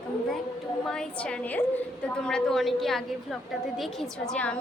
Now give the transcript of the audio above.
Welcome back to my channel. তো তোমরা তো অনেকে আগের ভ্লগটাতে দেখেছো যে আমি